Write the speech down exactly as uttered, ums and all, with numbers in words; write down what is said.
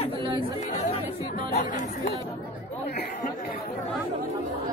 بالله السميع العليم من الشيطان الرجيم. بسم الله.